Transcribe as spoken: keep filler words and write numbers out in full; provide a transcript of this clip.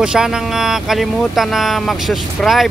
Sanang uh, kalimutan na mag-subscribe.